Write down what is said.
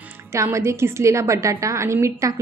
त्यामध्ये किसलेला बटाटा आणि मीठ टाकलं.